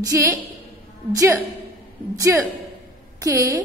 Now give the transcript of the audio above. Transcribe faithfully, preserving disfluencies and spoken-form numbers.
J, J, J, K.